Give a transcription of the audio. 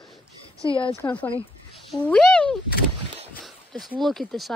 So yeah, it's kind of funny. Whee! Just look at the size.